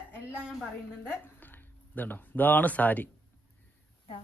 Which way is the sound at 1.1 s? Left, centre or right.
Left.